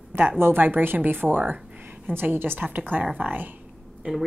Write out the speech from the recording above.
that low vibration before. And so you just have to clarify. And